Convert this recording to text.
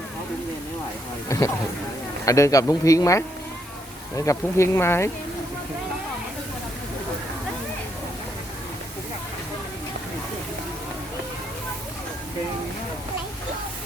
อ่ะเดินกลับทุ่งพิงไหม เดินกลับทุ่งพิงไหม